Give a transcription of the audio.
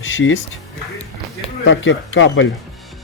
6. Так як кабель.